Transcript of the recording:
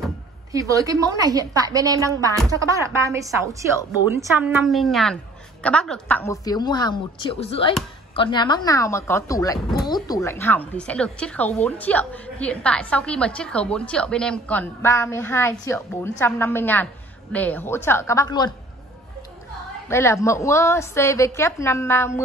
Thì với cái mẫu này hiện tại bên em đang bán cho các bác là 36.450.000. Các bác được tặng một phiếu mua hàng 1,5 triệu. Còn nhà bác nào mà có tủ lạnh cũ, tủ lạnh hỏng thì sẽ được chiết khấu 4 triệu. Hiện tại sau khi mà chiết khấu 4 triệu bên em còn 32.450.000 để hỗ trợ các bác luôn. Đây là mẫu CW530.